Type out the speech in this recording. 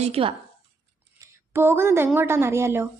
ആലോചിക്കുക. പോകുന്നത് എങ്ങോട്ടാണെന്നറിയാലോ.